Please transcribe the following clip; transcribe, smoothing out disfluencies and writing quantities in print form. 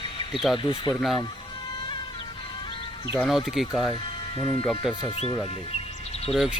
तिचा दुष्परिणाम जाणवतो की काय म्हणून डॉक्टर सरसरू लागले. प्रयोग.